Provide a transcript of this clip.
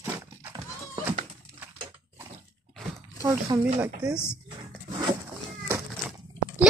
Hold for me like this.